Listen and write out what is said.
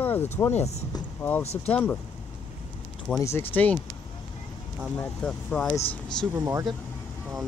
The 20th of September, 2016. I'm at the Fry's Supermarket on